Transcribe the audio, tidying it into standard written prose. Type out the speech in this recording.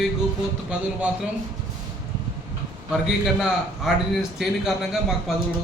Group 4 పదవులు మాత్రం వర్గీకరణ ఆర్డినెన్స్ తేని కారణంగా మాకు పదవులు.